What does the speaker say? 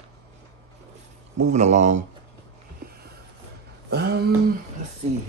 Moving along. Let's see.